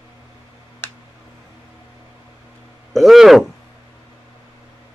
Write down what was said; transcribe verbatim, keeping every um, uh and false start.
Boom.